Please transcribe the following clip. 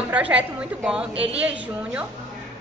Um projeto muito bom, Elias Júnior.